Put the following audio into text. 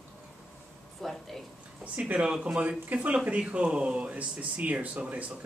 Fuerte. Sí, pero como, ¿qué fue lo que dijo este Sears sobre eso?